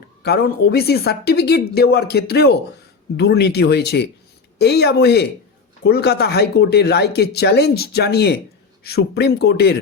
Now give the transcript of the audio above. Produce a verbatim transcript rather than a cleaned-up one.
কারণ OBC certificate দেওয়ার ক্ষেত্রেও দুর্নীতি হয়েছে। এই আবহে কলকাতা হাইকোর্টের রায়কে চ্যালেঞ্জ জানিয়ে সুপ্রিম কোর্টের।